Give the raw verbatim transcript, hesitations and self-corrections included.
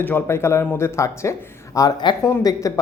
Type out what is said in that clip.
জলপাই কালারের মধ্যে থাকছে। আর এখন দেখতে।